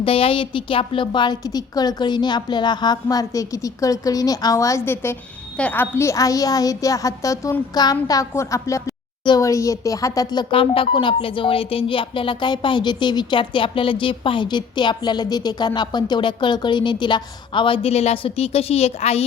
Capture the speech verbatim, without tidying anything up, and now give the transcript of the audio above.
दया येते की आपलं बाळ किती कळकळीने आपल्याला हाक मारते, किती कळकळीने आवाज देते. तर आपली आई आहे त्या हातातून काम टाकून आपल्या जवळ येते, हातातलं काम टाकून आपल्या जवळ येते आणि जे आपल्याला काय पाहिजे ते विचारते, आपल्याला जे पाहिजे ते आपल्याला देते. कारण आपण तेवढ्या कळकळीने तिला आवाज दिलेला असतो. ती कशी एक आई.